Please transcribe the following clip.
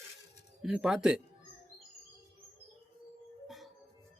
பார்த்து.